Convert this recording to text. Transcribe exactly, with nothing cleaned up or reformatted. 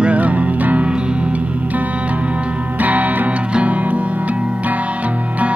Round.